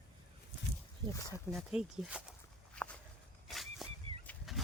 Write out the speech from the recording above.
એક શાકના થઈ ગયા.